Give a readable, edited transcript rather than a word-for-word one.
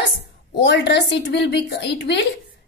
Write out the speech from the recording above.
Old dress it will.